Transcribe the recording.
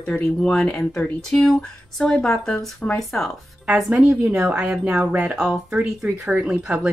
31 and 32, so I bought those for myself. As many of you know, I have now read all 33 currently published